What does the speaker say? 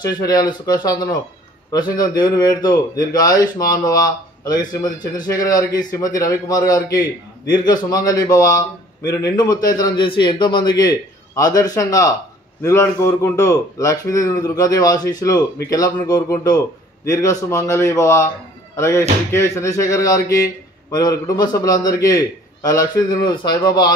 ఐశ్వర్యాలు సుఖశాంతను ప్రశంస దేవుని వేడుతూ దీర్ఘాయుష్మాన్ భవ. అలాగే శ్రీమతి చంద్రశేఖర్ గారికి, శ్రీమతి రవికుమార్ గారికి దీర్ఘ సుమంగళి భవ. మీరు నిండు ముత్తైతనం చేసి ఎంతో మందికి ఆదర్శంగా నిలవాలని కోరుకుంటూ లక్ష్మీదేవి దుర్గాదేవి ఆశీస్సులు మీకు ఎల్లప్పుడూ కోరుకుంటూ దీర్ఘ సుమంగళి భవ. అలాగే శ్రీ కె చంద్రశేఖర్ గారికి మరి వారి కుటుంబ సభ్యులందరికీ ఆ లక్ష్మీదేవి సాయిబాబా.